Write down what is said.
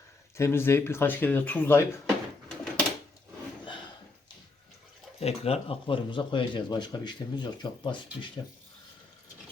Temizleyip birkaç kere de tuzlayıp tekrar akvaryumumuza koyacağız. Başka bir işlemimiz yok. Çok basit bir işlem.